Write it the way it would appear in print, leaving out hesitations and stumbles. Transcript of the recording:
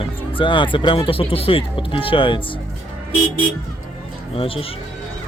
Це прямо то, що тушить, підключається. Бачиш?